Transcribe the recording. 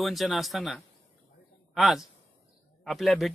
वंचना असताना आज आपल्या भेटी.